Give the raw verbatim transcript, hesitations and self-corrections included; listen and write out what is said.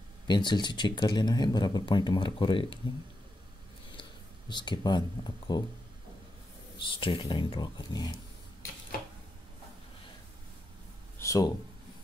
Pencil से check कर लेना है बराबर पॉइंट मार्क हो रहे है कि नहीं। उसके बाद आपको straight line draw करनी है। सो।